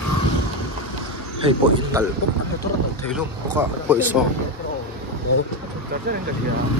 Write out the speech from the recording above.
Hei pawh in nalh bawk a motor a nalh thei hlawm bawk a pawh saw.